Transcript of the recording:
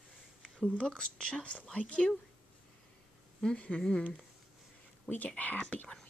Who looks just like you? Mm-hmm. We get happy when we